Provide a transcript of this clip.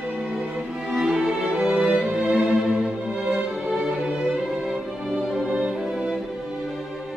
(no speech)